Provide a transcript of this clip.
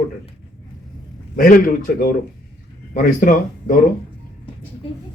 మహిళలకు ఇచ్చే గౌరవం మనం ఇస్తున్నామా గౌరవం?